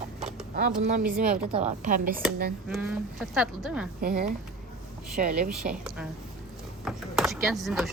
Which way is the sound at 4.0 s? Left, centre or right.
Right.